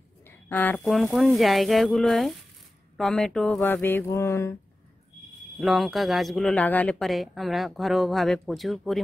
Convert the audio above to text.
আর কোন কোন জায়গাগুলোয় টমেটো বা বেগুন, লঙ্কা গাছগুলো লাগালে পারে আমরা ঘরোয়াভাবে প্রচুর পরিমাণে।